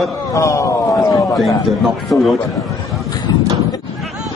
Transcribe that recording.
Oh, deemed not forward.